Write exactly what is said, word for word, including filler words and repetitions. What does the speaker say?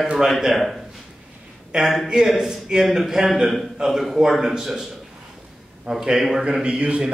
Right there. And it's independent of the coordinate system. Okay, we're gonna be using